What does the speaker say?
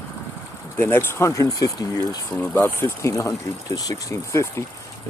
The next 150 years, from about 1500 to 1650,